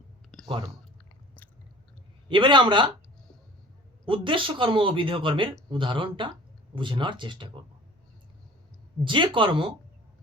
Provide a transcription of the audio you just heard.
কর্ম। এবারে আমরা উদ্দেশ্য কর্ম ও বিধেয় কর্মের উদাহরণটা বুঝে নেওয়ার চেষ্টা করব। যে কর্ম